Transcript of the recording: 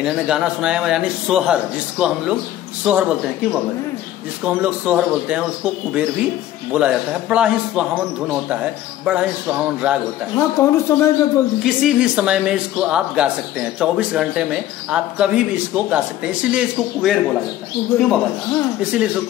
इन्होंने गाना सुनाया यानी सोहर, जिसको हम लोग सोहर बोलते हैं, क्यों बाबा जी? जिसको हम लोग सोहर बोलते हैं उसको कुबेर भी बोला जाता है। बड़ा ही सुहावन धुन होता है, बड़ा ही सुहावन राग होता है। हाँ, कौन समय में बोल दीजिए, किसी भी समय में इसको आप गा सकते हैं। 24 घंटे में आप कभी भी इसको गा सकते हैं, इसीलिए इसको कुबेर बोला जाता है। क्यों बाबा जी? हाँ। इसीलिए इसको।